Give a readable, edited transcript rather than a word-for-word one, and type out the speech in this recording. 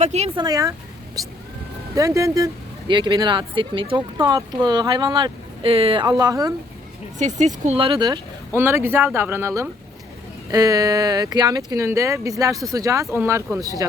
Bakayım sana ya. Pişt. Dön dön dön. Diyor ki beni rahatsız etme. Çok tatlı. Hayvanlar Allah'ın sessiz kullarıdır. Onlara güzel davranalım. Kıyamet gününde bizler susacağız, onlar konuşacak.